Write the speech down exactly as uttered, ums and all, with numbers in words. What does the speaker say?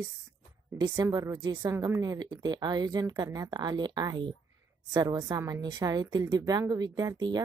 डिसेंबर रोजी संगमनेर येथे आयोजन करण्यात आले आहे. सर्वसामान्य शाळेतील दिव्यांग विद्यार्थी या.